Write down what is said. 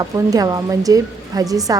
कापून घ्यावा, म्हणजे भाजी साफ.